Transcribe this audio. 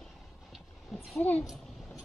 It's for them.